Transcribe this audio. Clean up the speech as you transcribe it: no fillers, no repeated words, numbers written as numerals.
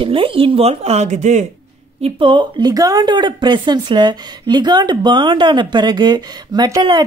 Involve ஆகுது. இப்போ லிகாண்டோட பிரசன்ஸ்ல ligand பாண்டான பிறகு மெட்டல்.